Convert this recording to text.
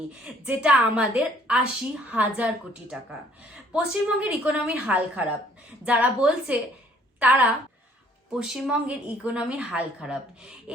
যেটা আমাদের 80,000 কোটি টাকা। পশ্চিমবঙ্গের ইকোনমির হাল খারাপ, যারা বলছে তারা পশ্চিমবঙ্গের ইকোনমির হাল খারাপ।